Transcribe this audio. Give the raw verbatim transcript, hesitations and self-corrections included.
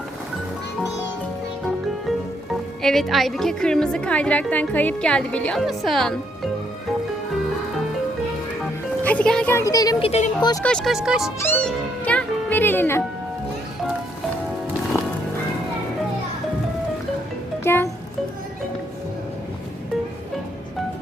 Evet, Aybüke kırmızı kaydıraktan kayıp geldi, biliyor musun? Hadi gel gel gidelim gidelim. Koş koş koş koş. Gel ver elini. Gel.